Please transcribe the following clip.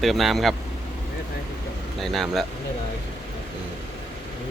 เติมน้ำครับ ได้น้ำแล้ว